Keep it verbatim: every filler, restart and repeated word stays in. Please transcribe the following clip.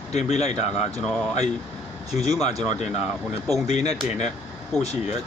တင်ပေးလိုက်တာကကျွန်တော်အဲ့ YouTube မှာကျွန်တော်တင်တာဟိုနေပုံသေးနဲ့တင်တဲ့ပို့ရှိတယ်။